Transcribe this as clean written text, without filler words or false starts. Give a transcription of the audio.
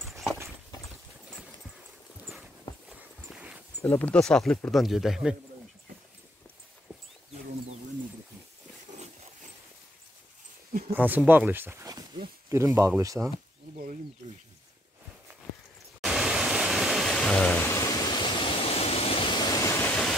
Elə burada saxlayıb buradan gedəkmi? Hansını bağlayırsan? Birini bağlayırsan? Onu bağlayayım, birini. Hə.